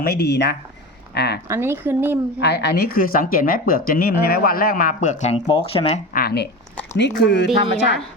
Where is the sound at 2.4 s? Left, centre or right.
Left.